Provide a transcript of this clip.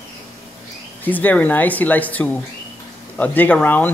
He's very nice. He likes to dig around.